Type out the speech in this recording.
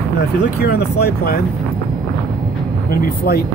Now, if you look here on the flight plan, I'm going to be flight